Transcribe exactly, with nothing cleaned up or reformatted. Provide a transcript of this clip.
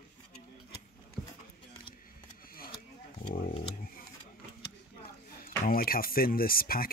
Oh. I don't like how thin this package.